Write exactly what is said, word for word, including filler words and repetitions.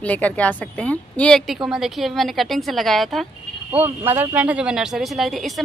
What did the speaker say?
लेकर के आ सकते हैं। ये एक टिकोमा देखिए, अभी मैंने कटिंग से लगाया था, वो मदर प्लांट है जो मैं नर्सरी से लाई थी। इससे।